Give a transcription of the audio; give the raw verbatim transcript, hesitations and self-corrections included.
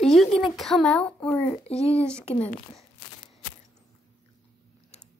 Are you gonna come out or are you just gonna...